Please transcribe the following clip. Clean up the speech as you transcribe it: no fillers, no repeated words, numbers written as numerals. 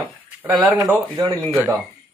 എടാ എല്ലാവരും കണ്ടോ, ഇതാണ് ലിങ്ക് കേട്ടോ.